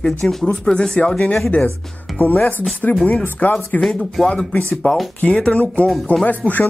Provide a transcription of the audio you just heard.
Ele tinha um cruz presencial de NR10. Começo distribuindo os cabos que vêm do quadro principal, que entra no cômodo. Começo puxando